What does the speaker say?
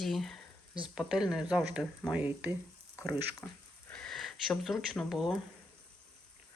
З пательнею завжди має йти кришка, щоб зручно було.